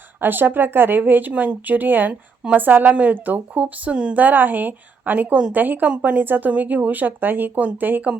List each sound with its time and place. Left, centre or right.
0.2 s speech: right
4.2 s speech: right